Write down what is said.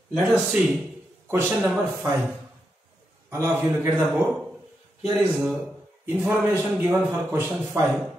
Let us see question number 5. All of you look at the board. Here is information given for question 5.